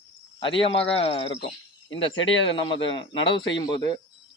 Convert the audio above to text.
அதிகமாக இருக்கும். இந்த செடியை நமது நடவு செய்யும்போது.